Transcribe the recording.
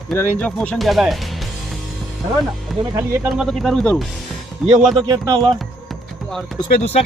मेरा range of motion ज़्यादा है, बराबर ना? अगर मैं खाली ये करूंगा तो किधर इधर हूँ, ये हुआ तो कितना हुआ, उस पर दूसरा।